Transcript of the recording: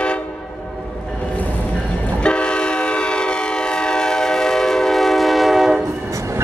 (no speech)